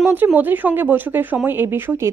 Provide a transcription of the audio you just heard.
প্রধানমন্ত্রী মোদীর সঙ্গে বৈঠকের সময় এই বিষয়টি।